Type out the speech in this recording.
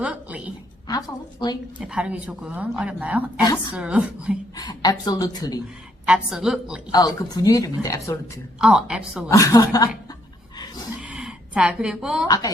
Absolutely. Absolutely. 네, 발음이 조금 어렵나요? Absolutely. Absolutely. Absolutely. 그 분유 이름인데, absolute. Absolutely. Okay. 자, 그리고 아까.